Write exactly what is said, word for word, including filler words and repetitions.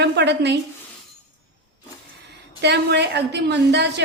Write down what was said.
पडत नाही, त्यामुळे अगदी मंद.